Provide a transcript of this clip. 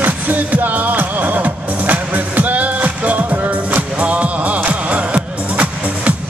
Sit down and reflect on her behind.